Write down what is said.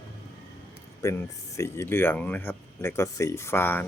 เป็นสีเหลืองนะครับ และก็สีฟ้า